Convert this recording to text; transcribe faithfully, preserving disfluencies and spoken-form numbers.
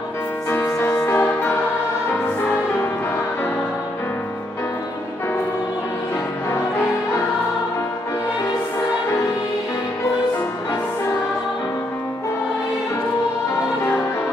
Sisästä kansa Jumalan, kun kuljet todella, pienissä niin kuin suuressa. Voi luoja.